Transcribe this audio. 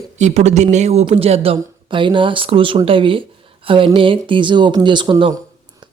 ఇప్పుడు దీన్ని ఓపెన్ చేద్దాం. పైన స్క్రూస్ ఉంటాయి, అవన్నీ తీసి ఓపెన్ చేసుకుందాం.